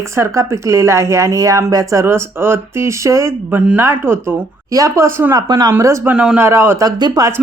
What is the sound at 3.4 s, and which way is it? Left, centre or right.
Speech, right.